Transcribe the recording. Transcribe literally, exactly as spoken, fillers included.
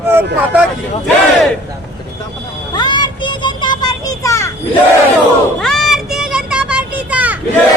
माता की. भारतीय जनता पार्टीचा, भारतीय जनता पार्टीचा.